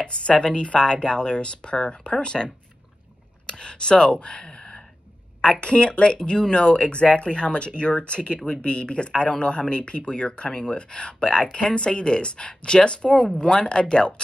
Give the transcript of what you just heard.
$75 per person. So I can't let you know exactly how much your ticket would be because I don't know how many people you're coming with. But I can say this, just for one adult,